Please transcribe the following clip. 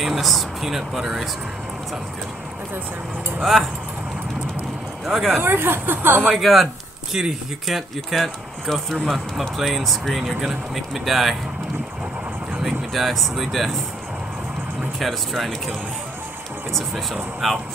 Famous peanut butter ice cream. That sounds good. That does sound really good. Ah! Oh god. Oh my god. Kitty, you can't go through my plain screen. You're gonna make me die. You're gonna make me die a silly death. My cat is trying to kill me. It's official. Ow.